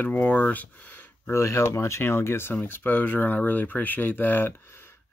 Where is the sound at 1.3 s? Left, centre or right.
Left.